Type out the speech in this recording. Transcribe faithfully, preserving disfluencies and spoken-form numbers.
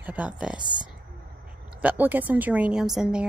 about this. But we'll get some geraniums in there.